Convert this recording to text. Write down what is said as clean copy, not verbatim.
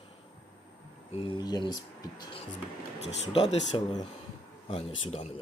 Ємність під це сюди десь, але. А, ні, сюди не.